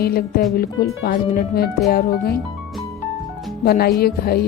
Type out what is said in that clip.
नहीं लगता है बिल्कुल, 5 मिनट में तैयार हो गई। बनाइए, खाइए।